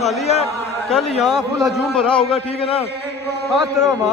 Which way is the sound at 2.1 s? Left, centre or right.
Centre.